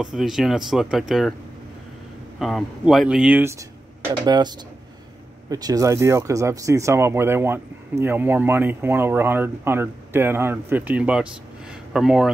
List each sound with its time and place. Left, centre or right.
0.0 s speech: centre
2.3 s speech: centre